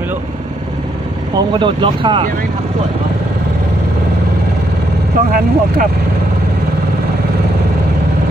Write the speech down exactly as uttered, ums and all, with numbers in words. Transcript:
ไม่รู้ โอมกระโดดล็อกท่า ยังไม่ทำสวยวะ ต้องหันหัวกลับ